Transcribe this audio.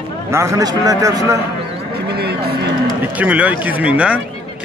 Narxi nechi puldan aytyapsizlar? 2 million 200 ming. 2 million 200 mingdan.